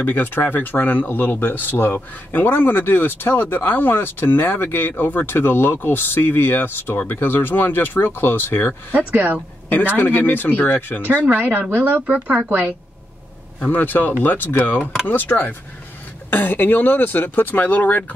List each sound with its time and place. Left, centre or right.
0.0 s speech: left
8.9 s speech: right
9.9 s speech: left
11.2 s speech: right
13.7 s speech: left
15.2 s speech: left
16.3 s speech: left